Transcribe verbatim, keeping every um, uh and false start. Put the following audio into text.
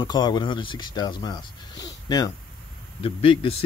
A car with a hundred sixty thousand miles. Now, the big decision.